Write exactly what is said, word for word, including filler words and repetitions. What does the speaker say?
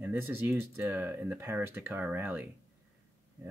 And this is used uh, in the Paris-Dakar Rally.